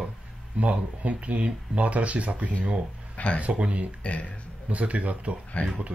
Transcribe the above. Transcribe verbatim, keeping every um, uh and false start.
まあ本当に真新しい作品をそこに載せていただくということ。